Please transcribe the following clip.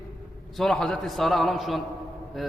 Sonra Hazreti Sara anam şu an.